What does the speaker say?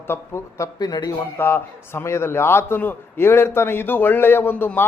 ತಪ್ಪಿ ನಡೆಯುವಂಥ ಸಮಯದಲ್ಲಿ ಆತನು ಹೇಳಿರ್ತಾನೆ, ಇದು ಒಳ್ಳೆಯ ಒಂದು.